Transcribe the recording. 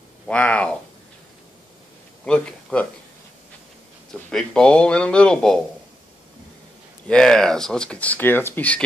Wow. Look, look. It's a big bowl and a little bowl. Yeah, so let's get scared. Let's be scared.